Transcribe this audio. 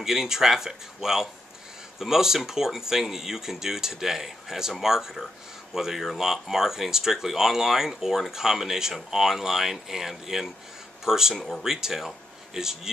Getting traffic. Well, the most important thing that you can do today as a marketer, whether you're marketing strictly online or in a combination of online and in person or retail, is